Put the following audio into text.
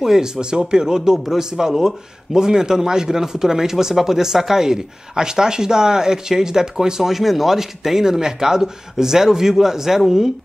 Com ele. Se você operou, dobrou esse valor, movimentando mais grana futuramente, você vai poder sacar ele. As taxas da exchange da AppCoin são as menores que tem, né, no mercado, 0,01.